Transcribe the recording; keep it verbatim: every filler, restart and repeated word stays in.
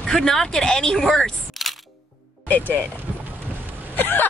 Could not get any worse. It did.